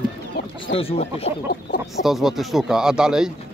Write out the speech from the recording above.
100 zł sztuka. 100 zł sztuka. A dalej?